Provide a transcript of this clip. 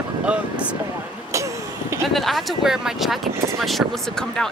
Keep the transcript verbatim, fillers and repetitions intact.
Uggs on. And then I had to wear my jacket because my shirt was to come down.